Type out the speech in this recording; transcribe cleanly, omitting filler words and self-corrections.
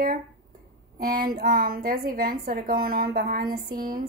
And there's events that are going on behind the scenes.